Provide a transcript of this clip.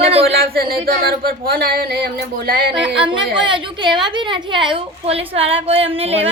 બોલાવશે નહીં તો અમારા ઉપર ફોન આવ્યો નહીં, અમને બોલાયા નહીં. અમને કોઈ હજુ કહેવા બી નથી આવ્યું, પોલીસ વાળા કોઈ અમને લેવા.